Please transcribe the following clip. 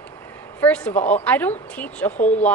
First of all, I don't teach a whole lot.